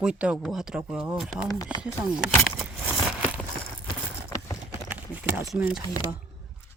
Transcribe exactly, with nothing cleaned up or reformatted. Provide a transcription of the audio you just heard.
있다고 하더라고요. 아우, 세상에. 이렇게 놔주면 자기가.